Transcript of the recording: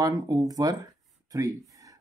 1 over 3.